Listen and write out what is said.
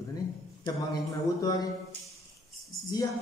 නේ. දැන් මං එහෙම ඇහුවොත් ඔයාගේ සීයා.